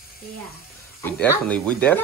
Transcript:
Yeah. We definitely.